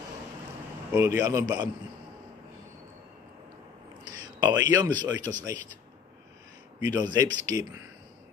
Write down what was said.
Oder die anderen Beamten. Aber ihr müsst euch das Recht wieder selbst geben.